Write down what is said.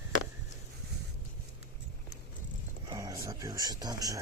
Zapiął się tak, że